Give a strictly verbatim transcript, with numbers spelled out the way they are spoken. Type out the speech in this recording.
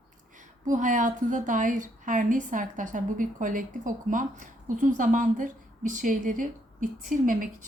Bu hayatınıza dair her neyse arkadaşlar, bu bir kolektif okuma. Uzun zamandır bir şeyleri bitirmemek için.